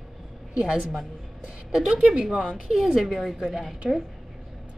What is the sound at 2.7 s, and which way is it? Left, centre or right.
Speech, centre.